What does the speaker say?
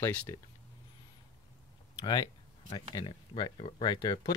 Placed it. Right, and right there. Put